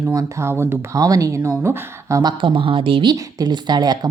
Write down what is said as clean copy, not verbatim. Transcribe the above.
ಎನ್ನುವಂತಹ ಒಂದು ಭಾವನೆಯನ್ನು ಅವನು ಅಕ್ಕ ಮಹಾದೇವಿ ತಿಳಿಸ್ತಾಳೆ. ಅಕ್ಕ.